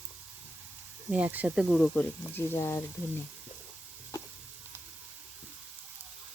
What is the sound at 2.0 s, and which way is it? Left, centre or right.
Speech, left.